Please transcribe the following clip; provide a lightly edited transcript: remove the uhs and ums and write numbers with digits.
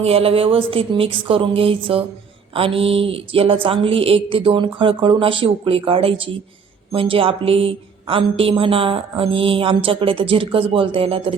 याला व्यवस्थित मिक्स करून घ्यायचं आणि याला चांगली 1 ते 2 खळखळून अशी उकळी काढायची. म्हणजे आपली आमटी म्हणा आणि आमच्याकडे तर झिरकच बोलता याला, तर.